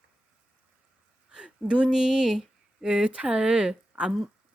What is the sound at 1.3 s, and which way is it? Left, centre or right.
Speech, centre.